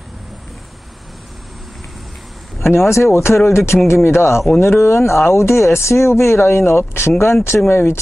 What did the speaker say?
안녕하세요. 오토헤럴드 김은기입니다. 오늘은 아우디 SUV 라인업 중간쯤에